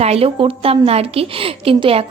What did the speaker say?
চাইলেও করতাম না আর কি, কিন্তু এখন।